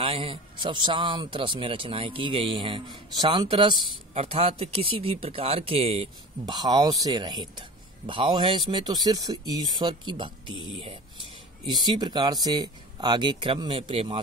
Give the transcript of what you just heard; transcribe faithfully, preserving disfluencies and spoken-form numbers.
हैं, सब शांत रस में रचनाएं की गई हैं। शांत रस अर्थात किसी भी प्रकार के भाव से रहित भाव है इसमें, तो सिर्फ ईश्वर की भक्ति ही है। इसी प्रकार से आगे क्रम में प्रेमा।